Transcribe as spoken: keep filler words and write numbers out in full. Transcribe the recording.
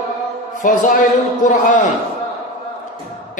فضائل القرآن۔